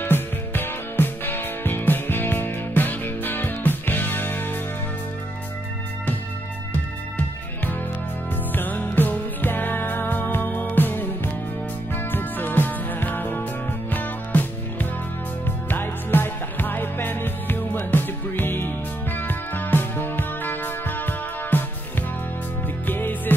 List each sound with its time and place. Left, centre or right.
0.0 s music: left
8.5 s music: left
22.8 s music: left